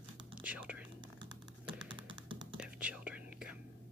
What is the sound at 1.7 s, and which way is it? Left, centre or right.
Computer keyboard, centre.